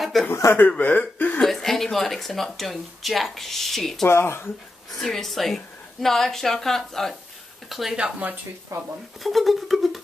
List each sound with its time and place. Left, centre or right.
0.2 s a woman's voice: centre
0.7 s speech: left
1.4 s speech: centre
4.1 s speech: left
4.9 s a woman's voice: centre
7.7 s speech: centre
8.0 s speech: right
9.2 s speech: centre